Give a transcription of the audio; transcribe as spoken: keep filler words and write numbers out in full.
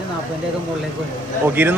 നാൽപ്പതിന്റെ ഒക്കെ മുകളിലേക്ക് വരും. ഓക്കെ. ഇരുന്നൂറ്.